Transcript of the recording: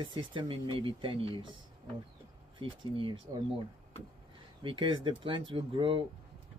System in maybe 10 years or 15 years or more, because the plants will grow.